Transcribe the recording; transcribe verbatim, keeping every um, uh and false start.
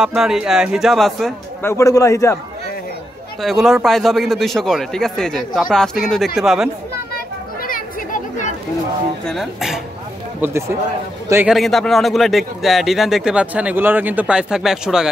আপনার হিজাব আছে বা উপরেগুলো হিজাব, তো এগুলোর প্রাইস হবে কিন্তু দুইশো করে, ঠিক আছে? এই যে, তো আপনারা আসলে কিন্তু দেখতে পাবেন বলতেছি। তো এখানে কিন্তু আপনারা অনেকগুলো ডিজাইন দেখতে পাচ্ছেন, এগুলোরও কিন্তু প্রাইস থাকবে একশো টাকা।